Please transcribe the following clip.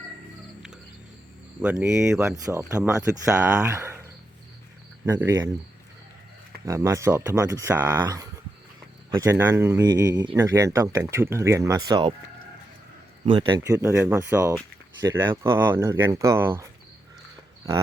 วันนี้วันสอบธรรมศึกษา นักเรียน มาสอบธรรมศึกษา เพราะฉะนั้นมีนักเรียนต้องแต่งชุดนักเรียนมาสอบ เมื่อแต่งชุดนักเรียนมาสอบ เสร็จแล้วก็นักเรียนก็